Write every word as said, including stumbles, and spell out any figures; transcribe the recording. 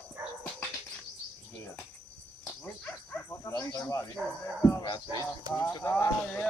Oi? Três segundos cada lado.